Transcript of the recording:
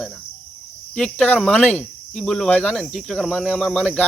না। টিকটকার মানেই কি বলবো ভাই জানেন, টিকটকার মানে আমার মানে।